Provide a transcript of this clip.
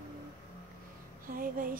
Hi.